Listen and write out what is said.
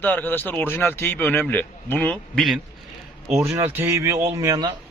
Arkadaşlar, orijinal teyip önemli. Bunu bilin. Orijinal teybi olmayana.